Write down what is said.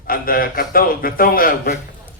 அந்த பெத்தவங்க.